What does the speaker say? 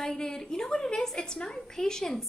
You know what it is? It's not impatience.